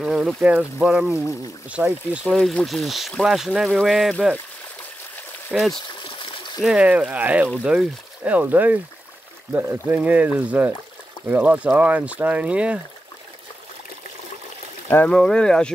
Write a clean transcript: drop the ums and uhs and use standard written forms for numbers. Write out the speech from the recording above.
Look down at the bottom safety sluice, which is splashing everywhere, but it's, yeah, it'll do, it'll do. But the thing is that we've got lots of ironstone here. And well, really I should